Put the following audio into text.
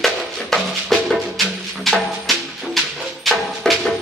(no speech)